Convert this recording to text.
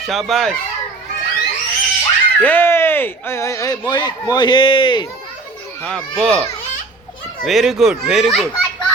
शाबाश. ए अय, अय, अय, मोहित, मोहित. हा, ब. Very good, very good.